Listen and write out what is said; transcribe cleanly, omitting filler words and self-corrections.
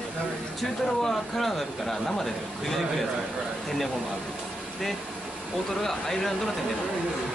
中トロはカナダから生で空輸で来るやつが天然本マグロで、大トロがアイルランドの天然本マグロ。